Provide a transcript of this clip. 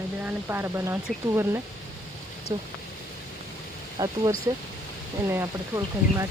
આને પાર બનાવવાનું છે તુવરને. જો આ તુવર છે, એને આપણે થોડું ઘણી.